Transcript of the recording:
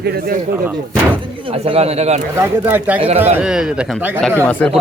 আচ্ছা গান, এটা গান। এই যে দেখেন টাকি মাছের।